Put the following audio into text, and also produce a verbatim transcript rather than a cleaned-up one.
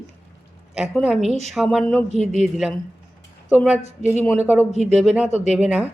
এখন আমি সামান্য ঘি দিয়ে দিলাম। তোমরা যদি মনে করো ঘি দেবে না তো দেবে না।